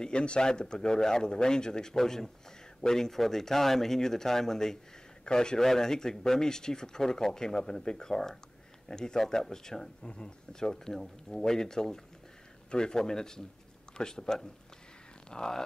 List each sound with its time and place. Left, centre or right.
0.0 s a man's voice: left